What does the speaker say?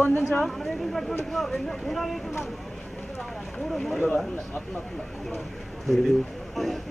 అందించా.